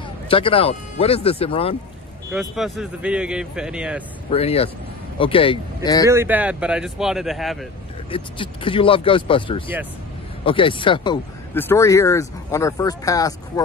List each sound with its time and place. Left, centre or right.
0.3 s speech: centre
2.3 s speech: centre
4.3 s speech: left
6.0 s speech: centre
8.1 s speech: centre